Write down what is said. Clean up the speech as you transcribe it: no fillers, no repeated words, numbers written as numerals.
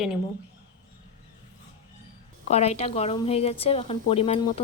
নেব। কড়াইটা গরম হয়ে গেছে, এখন পরিমাণ মতো।